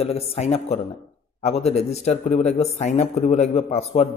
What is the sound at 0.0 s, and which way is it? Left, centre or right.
Speech, left.